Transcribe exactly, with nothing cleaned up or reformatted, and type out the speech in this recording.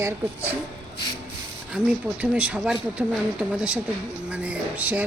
করছি। আমি প্রথমে সবার প্রথমে আমি তোমাদের সাথে মানে শেয়ার।